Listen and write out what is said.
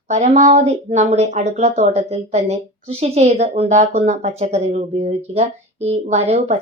പരമാവധി നമ്മുടെ അടുക്കളത്തോട്ടത്തിൽ തന്നെ കൃഷി ചെയ്ത് ഉണ്ടാക്കുന്ന പച്ചക്കറികൾ ഉപയോഗിക്കുക. ഈ വരവ്.